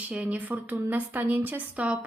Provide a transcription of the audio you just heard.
Niefortunne stanięcie stop.